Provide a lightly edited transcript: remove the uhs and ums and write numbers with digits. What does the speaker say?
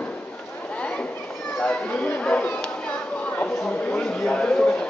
Dai,